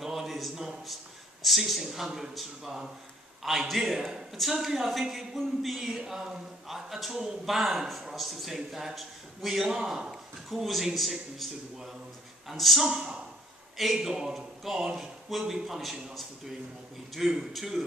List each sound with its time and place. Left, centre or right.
0.0 s a sound: centre
1.4 s a man's voice: centre
12.8 s speech: centre
14.3 s speech: centre
17.5 s a man's voice: centre